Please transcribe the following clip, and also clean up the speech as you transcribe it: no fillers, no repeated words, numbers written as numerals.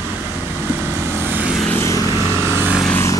(no speech)